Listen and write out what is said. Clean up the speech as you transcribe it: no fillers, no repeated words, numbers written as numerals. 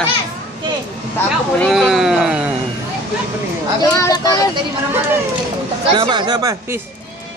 Siapa? Siapa? Please.